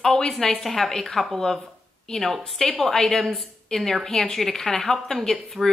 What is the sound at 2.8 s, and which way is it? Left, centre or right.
A woman's voice, centre.